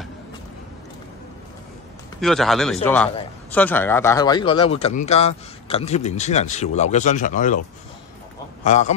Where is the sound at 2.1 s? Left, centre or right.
Centre; by 7.6 s left.